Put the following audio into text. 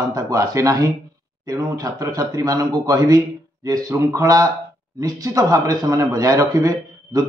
ତାକୁ ଆସେ ନାହିଁ। ତେଣୁ ଛାତ୍ରଛାତ୍ରୀମାନଙ୍କୁ କହିବି ଯେ ଶୃଙ୍ଖଳା ନିଶ୍ଚିତ ଭାବରେ ସେମାନେ ବଜାୟ ରଖିବେ।